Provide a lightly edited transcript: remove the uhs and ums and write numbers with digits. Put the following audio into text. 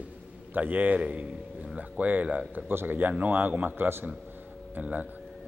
Talleres y en la escuela, cosa que ya no hago más clases en la.